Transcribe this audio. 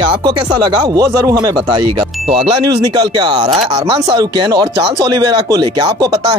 आपको कैसा लगा वो जरूर हमें बताइएगा। तो अगला न्यूज निकल के आ रहा है अरमान सारुकियन और चार्ल्स ओलिवेरा को लेके। आपको पता